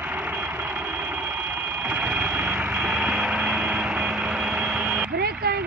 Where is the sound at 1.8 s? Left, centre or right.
Right.